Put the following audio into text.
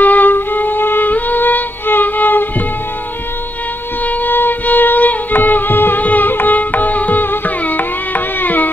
(no speech)